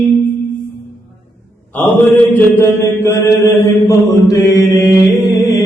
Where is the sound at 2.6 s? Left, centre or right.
Left.